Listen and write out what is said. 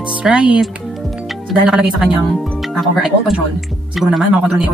Let's try it. So, dahil nakalagay sa kanyang cover ay oil control, siguro naman makokontrol niya.